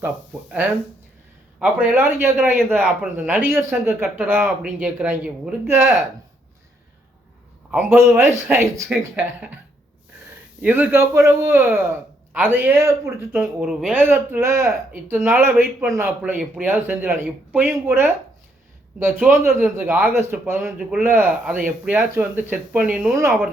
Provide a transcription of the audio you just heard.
தப்பு. அப்புறம் எல்லோரும் கேட்குறாங்க, அப்புறம் இந்த நடிகர் சங்க கட்டடம் அப்படின்னு கேட்குறாங்க. விடுங்க, 50 வயசு ஆயிடுச்சுங்க. இதுக்கப்புறமும் அதையே பிடிச்சி ஒரு வேகத்தில் இத்தனை நாளாக வெயிட் பண்ணாப்புல எப்படியாவது செஞ்சிடலாம். இப்பையும் கூட இந்த சுதந்திர தினத்துக்கு ஆகஸ்ட் 15க்குள்ளே அதை எப்படியாச்சும் வந்து செட் பண்ணிடணும்னு அவர்.